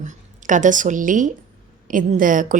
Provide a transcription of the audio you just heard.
கதை சொல்லி இந்த.